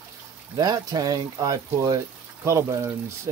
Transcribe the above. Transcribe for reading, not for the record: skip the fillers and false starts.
That tank, I put cuttlebones.